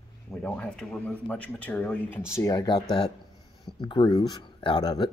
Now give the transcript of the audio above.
We don't have to remove much material. You can see I got that groove out of it.